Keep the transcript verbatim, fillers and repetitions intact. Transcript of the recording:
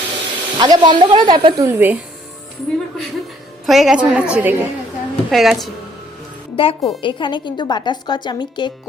আগে বন্ধ করো, তারপর তুলবে। হয়ে গেছে মনে হচ্ছে, দেখে হয়ে গেছে। দেখো, এখানে কিন্তু বাটারস্কচ আমি কেক।